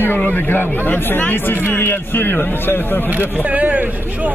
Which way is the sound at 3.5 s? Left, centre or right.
Right.